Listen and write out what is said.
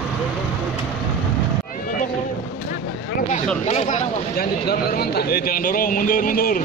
Jangan dorong, mundur, mundur.